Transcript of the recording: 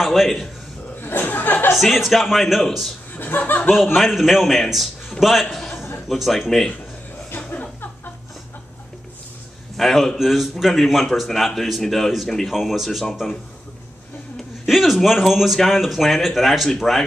Laid. See, it's got my nose. Well, mine or the mailman's, but looks like me. I hope there's going to be one person that outdoes me, though. He's going to be homeless or something. You think there's one homeless guy on the planet that actually brags?